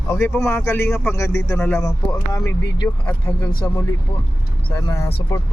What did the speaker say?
Okay po mga kalingap, hanggang dito na lamang po ang aming video at hanggang sa muli po. Sana support po.